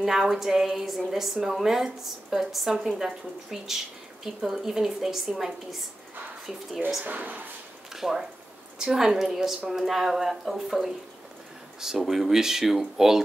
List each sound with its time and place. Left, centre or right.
0.0 s a woman's voice: centre
7.1 s speech: right
7.9 s a woman's voice: centre
12.0 s speech: centre